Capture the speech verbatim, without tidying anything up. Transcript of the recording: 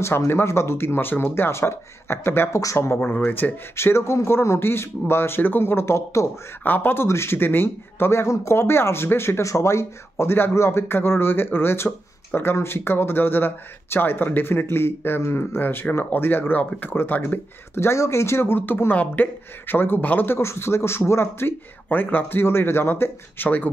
সামনে মাস বা দু তিন মাসের মধ্যে আসার একটা ব্যাপক সম্ভাবনা রয়েছে। সেরকম কোনো নোটিশ বা সেরকম কোনো তথ্য আপাত দৃষ্টিতে নেই, তবে এখন কবে আসবে সেটা সবাই অধীর আগ্রহে অপেক্ষা করে রয়েছে। তার কারণ শিক্ষাগত যারা যারা চায় তারা ডেফিনেটলি সেখানে অধীর আগ্রহে অপেক্ষা করে থাকবে। তো যাই হোক, এই ছিল গুরুত্বপূর্ণ আপডেট। সবাই খুব ভালো থেকো, সুস্থ থেকো, শুভরাত্রি। অনেক রাত্রি হলো এটা জানাতে। সবাই খুব।